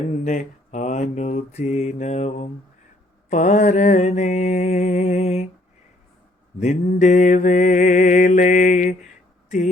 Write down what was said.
എന്നെ അനുദിനവും പരനേ, നിന്റെ വേലയെ.